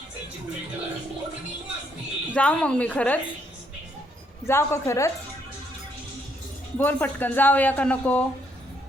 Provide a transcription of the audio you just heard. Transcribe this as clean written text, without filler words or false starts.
जाऊ मग मी खरंच? जाऊ का खरंच? बोल पटकन, जाऊया का नको?